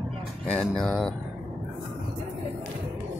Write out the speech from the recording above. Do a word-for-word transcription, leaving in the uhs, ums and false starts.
And uh,